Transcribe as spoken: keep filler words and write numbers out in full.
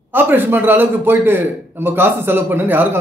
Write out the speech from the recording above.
Operation பண்ற அளவுக்கு போயிட்டு நம்ம காசு செலவு பண்ணுன்னு யாருக்கும்.